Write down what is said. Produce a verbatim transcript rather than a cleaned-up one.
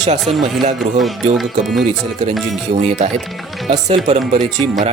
शासन महिला गृह उद्योग कबनूर इचलकरंजी घेऊन येत आहेत अस्सल परंपरेची मराठी.